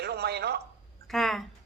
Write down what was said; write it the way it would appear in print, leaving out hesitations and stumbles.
ลงใหม่เนาะ ค่ะ